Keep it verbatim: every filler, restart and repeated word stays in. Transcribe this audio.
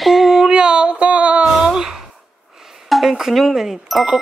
우리 아가. 웬 근육맨이 아가.